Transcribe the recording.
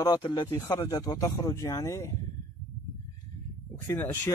التي خرجت وتخرج يعني، وكثير من الأشياء.